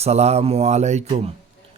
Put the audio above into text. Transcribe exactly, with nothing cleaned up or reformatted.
সালামু আলাইকুম।